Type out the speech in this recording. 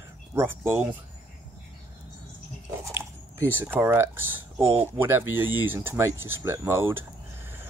Rough ball, piece of Correx, or whatever you're using to make your split mould.